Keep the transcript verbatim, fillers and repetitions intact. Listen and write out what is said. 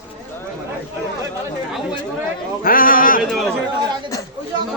হ্যাঁ হ্যাঁ।